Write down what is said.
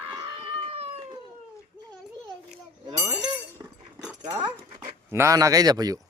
ના ના, કહી દે ભાઈઓ.